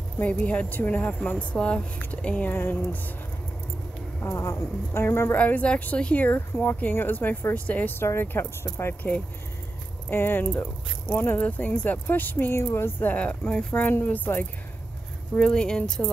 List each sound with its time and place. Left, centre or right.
0.2 s speech: left
2.5 s speech: left
4.4 s speech: left
5.0 s a woman's voice: left
5.3 s speech: left
6.2 s speech: left
8.0 s a woman's voice: left
9.0 s a woman's voice: left
13.1 s speech: centre
13.8 s speech: left
15.3 s speech: centre